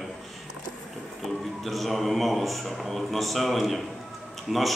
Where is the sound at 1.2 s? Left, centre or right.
Centre.